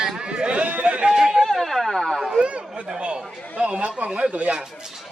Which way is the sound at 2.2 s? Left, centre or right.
Right.